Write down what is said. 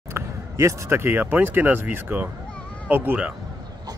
Jest takie japońskie nazwisko Ogura.